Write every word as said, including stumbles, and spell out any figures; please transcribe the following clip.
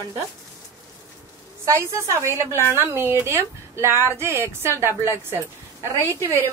ഉണ്ട്. Sizes available ആണ് medium, large, X L, double X L. Rate വരും.